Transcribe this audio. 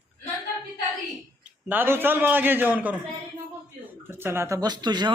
नंतर पितारी. दादू, चल बाळा, घे जेवण करून. तर चला, आता बसतो जेवण.